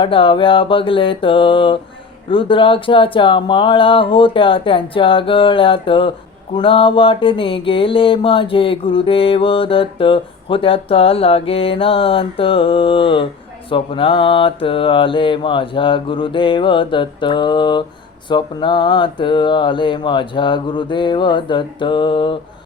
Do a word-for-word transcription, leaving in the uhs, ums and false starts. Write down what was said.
डाव्या बगलेत, रुद्राक्षाच्या माळा होत्या त्यांच्या गळ्यात. कुणा वाटेने गेले माझे गुरुदेव दत्त, होत्याचा लागेना अंत. स्वप्नात आले माझ्या गुरुदेव दत्त, स्वप्नात आले माझ्या गुरुदेव दत्त.